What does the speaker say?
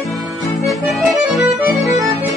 (no speech)